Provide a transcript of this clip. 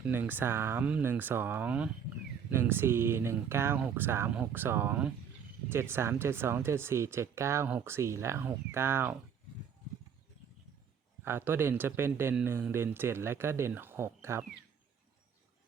13 12 14 19 63 62 73 72 74 79 64 และ 69 ตัวเด่นจะเป็นเด่น 1 เด่น 7 และก็เด่น 6 ครับ